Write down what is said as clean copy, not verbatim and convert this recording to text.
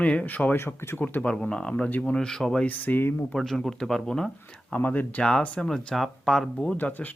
সবাই সব কিছু করতে পারবো না, আমরা জীবনের সবাই সেম উপার্জন করতে পারবো না। আমাদের যা আছে, আমরা যা পারবো, যা চেষ্টা।